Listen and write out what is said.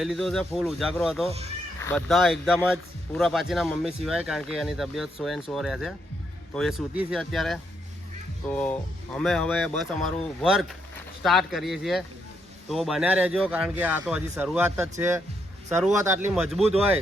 લીધો છે, ફૂલ ઉજાગરો હતો. બધા એકદમ જ પૂરા પાચીના મમ્મી સિવાય, કારણ કે એની તબિયત સો એન્ડ સો રહે છે, તો એ સૂતી છે અત્યારે. તો અમે હવે બસ અમારું વર્ક સ્ટાર્ટ કરીએ છીએ, તો બન્યા રહેજો, કારણ કે આ તો હજી શરૂઆત જ છે. શરૂઆત આટલી મજબૂત હોય.